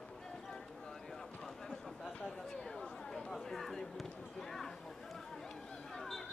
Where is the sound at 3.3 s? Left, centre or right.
Centre.